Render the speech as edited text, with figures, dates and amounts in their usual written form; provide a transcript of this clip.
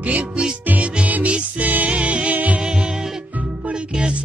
Que fuiste de mi ser, porque has